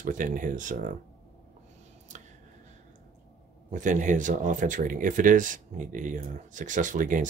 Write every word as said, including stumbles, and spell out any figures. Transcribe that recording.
Within his uh, within his uh, offense rating. If it is, he, he uh, successfully gains.